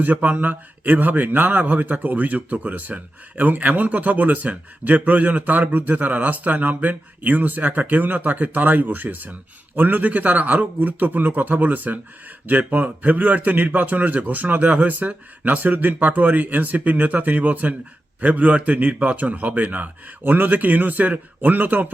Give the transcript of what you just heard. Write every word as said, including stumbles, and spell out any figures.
খুঁজে পান না। এভাবে নানাভাবে তাকে অভিযুক্ত করেছেন এবং এমন কথা বলেছেন যে প্রয়োজনে তার বিরুদ্ধে তারা রাস্তায় নামবেন। ইউনূস একা কেউ না, তাকে তারাই বসিয়েছেন। অন্যদিকে তারা আরও গুরুত্বপূর্ণ কথা বলেছেন যে ফেব্রুয়ারিতে নির্বাচনের যে ঘোষণা দেওয়া হয়েছে, নাসিরুদ্দিন পাটোয়ারি এনসিপির নেতা, তিনি বলছেন ফেব্রুয়ারিতে নির্বাচন হবে না। অন্যদিকে ইউনূসের অন্যতম।